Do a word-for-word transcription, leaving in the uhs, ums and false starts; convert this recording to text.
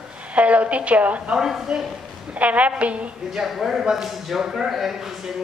Hello, teacher. How are you today? I'm happy. Good job. Everybody is Joker and he's having.